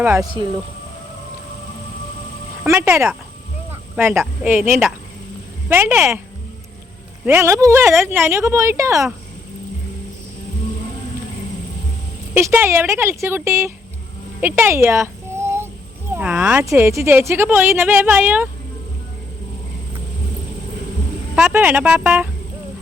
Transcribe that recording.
വാശിയുള്ളൂ. അമ്മ ഇട്ടുതരാ. വേണ്ട, ഏയ് നീണ്ട വേണ്ടേ? ഇത് ഞങ്ങൾ പോവാ. അതാ ഞാനൊക്കെ പോയിട്ടോ. ഇഷ്ടായി? എവിടെ കളിച്ച കുട്ടി? ഇട്ടായിയോ? ആ ചേച്ചിയൊക്കെ പോയി. എന്നാ വേവായോ? പാപ്പ വേണോ? പാപ്പ.